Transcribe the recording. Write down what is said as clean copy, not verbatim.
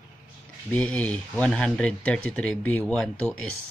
BA 133 B12S.